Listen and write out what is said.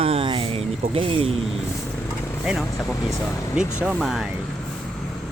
Ni Pugay. Ayun o, 10 piso. Big Siomai.